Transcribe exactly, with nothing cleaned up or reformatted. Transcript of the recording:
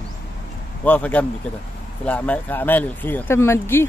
واقفة جنبي كده في الأعمال، في أعمال الخير. طب ما تجيب.